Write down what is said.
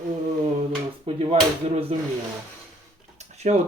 Сподіваюсь, зрозуміло. Ще